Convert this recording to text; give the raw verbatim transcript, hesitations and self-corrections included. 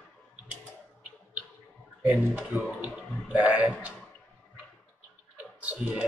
Into that.